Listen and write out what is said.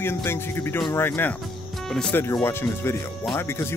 Things you could be doing right now, but instead you're watching this video. Why? Because you